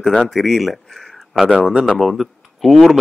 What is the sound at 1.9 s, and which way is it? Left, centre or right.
Speech, centre.